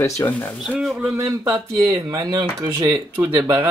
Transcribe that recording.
Professionnel. Sur le même papier, maintenant que j'ai tout débarrassé,